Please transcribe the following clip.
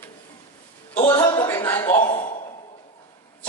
ตัวท่านก็เป็นนายกอง